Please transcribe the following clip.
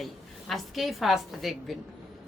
আজকেই ফার্স্ট দেখবেন।